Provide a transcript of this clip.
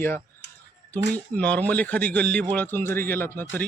या तुम्ही नॉर्मल एखादी गल्ली बोळातून जरी गेलात ना तरी.